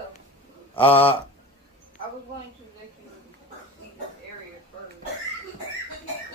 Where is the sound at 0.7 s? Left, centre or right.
Centre.